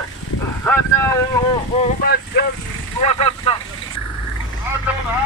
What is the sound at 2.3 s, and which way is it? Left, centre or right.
Speech, left.